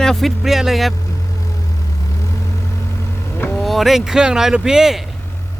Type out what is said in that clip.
นะฟิตเปรี้ยเลยครับ โอ้เร่งเครื่องหน่อยลูกพี่